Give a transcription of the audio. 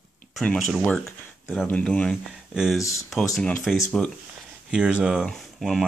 Pretty much of the work that I've been doing is posting on Facebook. Here's one of my